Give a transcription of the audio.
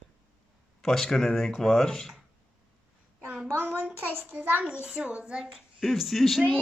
Başka ne renk var? Yani ben bunu taşırsam yeşil olacak. Hepsi yeşil mi?